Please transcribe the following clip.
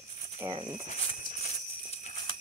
And